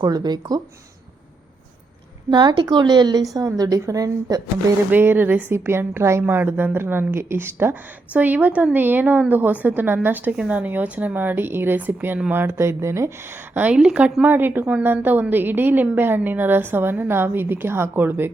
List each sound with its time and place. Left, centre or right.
0.0 s speech: right
2.3 s speech: right
3.3 s speech: right
4.9 s a woman's voice: right
13.5 s a woman's voice: right
14.2 s a woman's voice: right